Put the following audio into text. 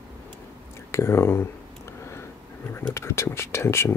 There we go. Remember not to put too much tension.